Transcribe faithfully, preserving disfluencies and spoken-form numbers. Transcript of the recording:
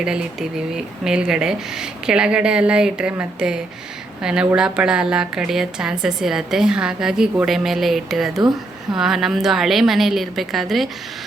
ಸೈಡಲ್ಲಿ ಇಟ್ಟಿದ್ದೀವಿ ಮೇಲ್ಗಡೆ. ಕೆಳಗಡೆ ಎಲ್ಲ ಇಟ್ಟರೆ ಮತ್ತೆ ಏನೋ ಹುಳ ಪಳ ಎಲ್ಲ ಕಡಿಯೋ ಚಾನ್ಸಸ್ ಇರುತ್ತೆ. ಹಾಗಾಗಿ ಗೋಡೆ ಮೇಲೆ ಇಟ್ಟಿರೋದು. ನಮ್ಮದು ಹಳೆ ಮನೇಲಿ ಇರಬೇಕಾದ್ರೆ.